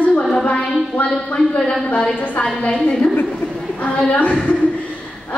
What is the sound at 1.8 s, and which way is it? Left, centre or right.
Speech, left.